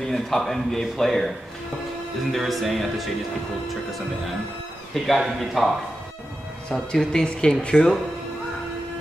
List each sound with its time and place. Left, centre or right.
0.0 s speech: centre
2.3 s speech: centre
6.9 s speech: centre